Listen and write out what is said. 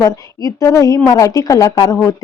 इतरही मराठी कलाकार होते.